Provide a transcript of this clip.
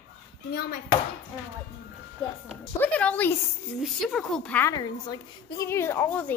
Give me all my fidgets and I'll let you get some. Look at all these super cool patterns. Like, we could use all of these.